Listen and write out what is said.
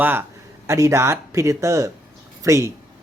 ว่า Adidas Predator Free.